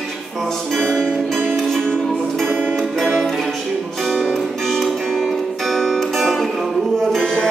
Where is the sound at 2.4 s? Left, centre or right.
Right.